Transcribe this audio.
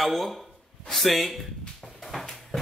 Sink.